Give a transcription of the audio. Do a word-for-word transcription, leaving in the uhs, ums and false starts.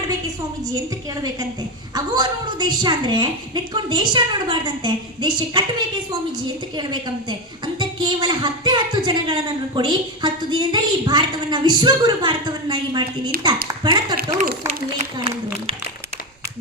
ಮಾಡ್ಬೇಕೆ ಸ್ವಾಮೀಜಿ ಅಂತ ಕೇಳಬೇಕಂತೆ. ಅಗೋ ನೋಡು ದೇಶ ಅಂದ್ರೆ ನಿಂತ್ಕೊಂಡು ದೇಶ ನೋಡಬಾರ್ದಂತೆ, ದೇಶ ಕಟ್ಟಬೇಕೆ ಸ್ವಾಮೀಜಿ ಅಂತ ಕೇಳಬೇಕಂತೆ. ಅಂತ ಕೇವಲ ಹತ್ತೇ ಹತ್ತು ಜನಗಳನ್ನ ಕೊಡಿ, ಹತ್ತು ದಿನದಲ್ಲಿ ಭಾರತವನ್ನ ವಿಶ್ವಗುರು ಭಾರತವನ್ನಾಗಿ ಮಾಡ್ತೀನಿ ಅಂತ ಪಣ ತೊಟ್ಟವರು ಸ್ವಾಮಿ ವಿವೇಕಾನಂದರು ಅಂತ.